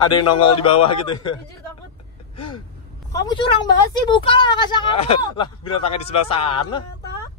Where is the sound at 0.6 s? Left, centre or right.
Centre.